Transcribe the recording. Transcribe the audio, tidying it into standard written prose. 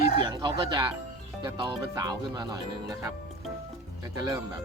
เสียงเขาก็จะโตเป็นสาวขึ้นมาหน่อยนึงนะครับ ก็จะเริ่มแบบ